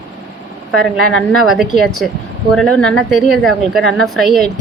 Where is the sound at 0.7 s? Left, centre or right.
Centre.